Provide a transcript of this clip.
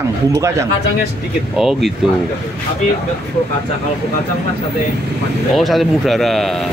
Bumbu kacang. Kacangnya sedikit. Oh gitu. Tapi nggak full kacang. Kalau full kacang mas sate Madura. Oh, sate Madura.